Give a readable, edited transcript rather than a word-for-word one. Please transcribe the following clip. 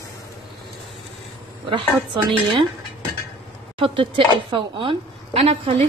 رح أحط صينية، أحط التقل فوقهم. أنا بخليه.